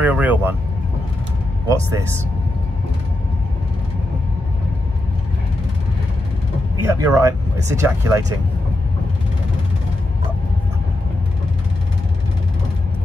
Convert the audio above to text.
Real, real one. What's this? Yep, you're right. It's ejaculating.